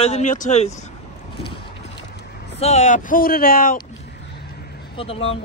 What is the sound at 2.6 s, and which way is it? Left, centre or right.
Speech, centre.